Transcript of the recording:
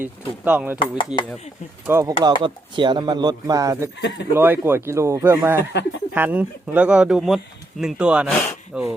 ถูกต้องและถูกวิธีครับ ก็พวกเราก็เสียน้ำมันรถมา100กว่ากิโลเพื่อมา หันแล้วก็ดูมดหนึ่งตัวนะครับ โอ้